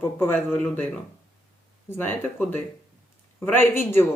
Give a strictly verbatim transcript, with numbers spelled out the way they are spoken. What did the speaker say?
Повезли людину? Знаєте куди? В райвідділок.